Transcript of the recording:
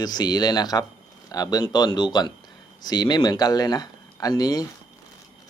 คือสีเลยนะครับเบื้องต้นดูก่อน สีไม่เหมือนกันเลยนะ อันนี้